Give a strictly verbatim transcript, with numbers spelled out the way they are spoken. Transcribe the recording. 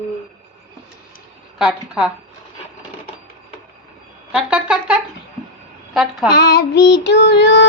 কাট, খা, কাট কাট কাট কাট কাট, খা। Happy to you.